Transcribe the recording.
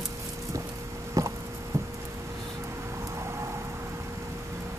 (no speech)